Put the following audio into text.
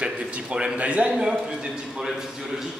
Peut-être des petits problèmes d'Alzheimer, plus des petits problèmes physiologiques.